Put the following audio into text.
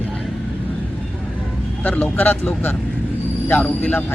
तर लवकरात लवकर त्या आरोपीला.